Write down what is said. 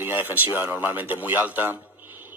Línea defensiva normalmente muy alta.